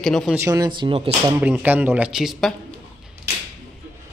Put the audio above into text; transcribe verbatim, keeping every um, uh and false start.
Que no funcionen, sino que están brincando la chispa.